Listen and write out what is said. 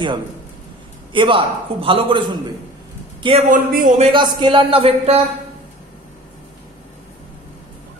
হবে। এবার খুব ভালো করে শুনবে, কে বলবি ওমেগা স্কেলার না ভেক্টর?